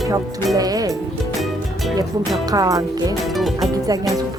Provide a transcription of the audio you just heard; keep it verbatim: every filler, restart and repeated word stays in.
벽 둘레에 예쁜 벽화와 함께 또 아기자기한 소품.